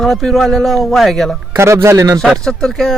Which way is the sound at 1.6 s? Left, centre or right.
Right.